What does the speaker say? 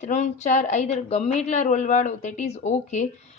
ત્રણ, ચાર, આઈધર ગમે એટલા રોલ વાળો, that is okay.